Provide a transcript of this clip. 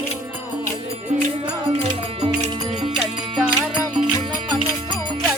కనికారంబున మనసు.